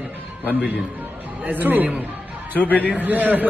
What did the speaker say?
1 billion. As a minimum. 2 billion? Yeah.